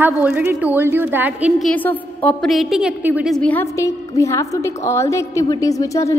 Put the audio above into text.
Have already told you that in case of operating activities we have to take all the activities which are